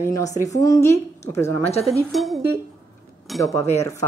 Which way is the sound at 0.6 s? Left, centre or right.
Centre.